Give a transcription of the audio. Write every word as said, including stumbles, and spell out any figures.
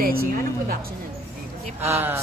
Stretching. Anong production yan? Ah.